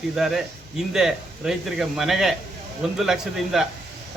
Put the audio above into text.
ಇದ್ದಾರೆ. ಹಿಂದೆ ರೈತರಿಗೆ ಮನೆಗೆ 1 ಲಕ್ಷದಿಂದ.